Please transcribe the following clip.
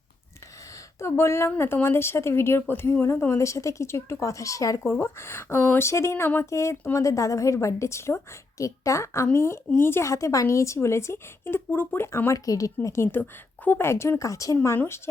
তো বললাম না তোমাদের সাথে ভিডিওর প্রথমেই বললাম তোমাদের সাথে কিছু একটু কথা শেয়ার করব। সেদিন আমাকে তোমাদের দাদাভাইয়ের বার্থডে ছিল, কেকটা আমি নিজে হাতে বানিয়েছি বলেছি, কিন্তু পুরোপুরি আমার ক্রেডিট না, কিন্তু খুব একজন কাছের মানুষ।